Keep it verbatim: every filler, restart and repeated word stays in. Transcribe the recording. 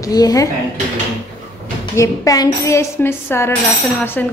ये है, ये पेंट्री है, इसमें सारा राशन वासन।